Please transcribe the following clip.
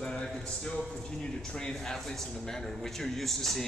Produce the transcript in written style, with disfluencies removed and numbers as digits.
That I can still continue to train athletes in the manner in which you're used to seeing.